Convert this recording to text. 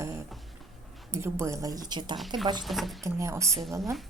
Любила її читати. Бачите, все-таки не осилила.